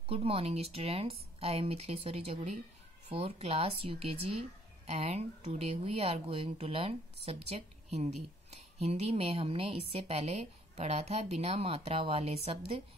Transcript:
Good morning students, I am Mithileshwari Jagudi for class UKG and today we are going to learn subject Hindi. Hindi में हमने इससे पहले पढ़ा था बिना मात्रा वाले शब्द।